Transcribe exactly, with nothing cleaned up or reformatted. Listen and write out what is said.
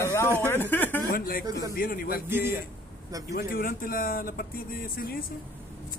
Weón. Bueno, la escondieron igual que La envidia. La envidia. igual que durante la, la partida de C L S.